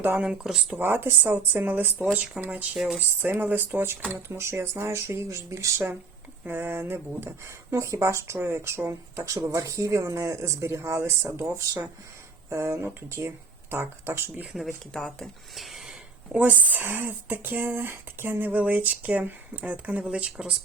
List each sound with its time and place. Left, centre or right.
0.4 s speech: centre
0.8 s speech: right
2.7 s speech: centre
3.2 s speech: right
6.5 s speech: right
12.5 s speech: right
14.9 s speech: centre
15.5 s a sound: centre
16.3 s speech: right